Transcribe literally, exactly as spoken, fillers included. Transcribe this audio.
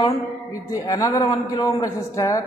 With another one kilo ohm resistor.